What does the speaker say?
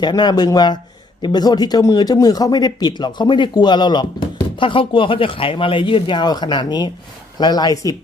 จารณาเบิงว่าอย่าไปโทษที่เจ้ามือเจ้ามือเขาไม่ได้ปิดหรอกเขาไม่ได้กลัวเราหรอก ถ้าเขากลัวเขาจะขายมาอะไรยืดยาวขนาดนี้หลายๆสิบ